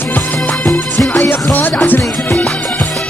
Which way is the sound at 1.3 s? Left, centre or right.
Left.